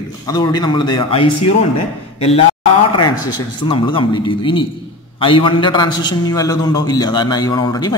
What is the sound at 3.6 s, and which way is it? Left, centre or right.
A man's voice, centre.